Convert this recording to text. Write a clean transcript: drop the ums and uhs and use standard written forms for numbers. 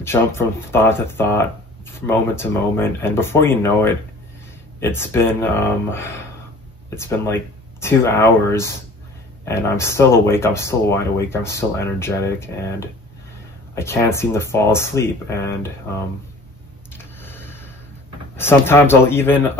Jump from thought to thought, from moment to moment, and before you know it, it's been like 2 hours, and I'm still awake, I'm still wide awake, I'm still energetic, and I can't seem to fall asleep. And sometimes I'll even